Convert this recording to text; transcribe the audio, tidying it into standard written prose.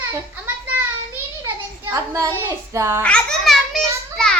ಅದ್ ನನ್ನ ಇಷ್ಟ. ಅದು ನಮ್ಮ ಇಷ್ಟ.